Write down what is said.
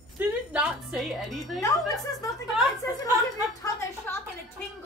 Did it not say anything? No, it says nothing about it. It says it'll give your tongue a shock and a tingle.